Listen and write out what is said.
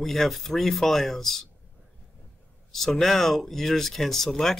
We have three flyouts. So now users can select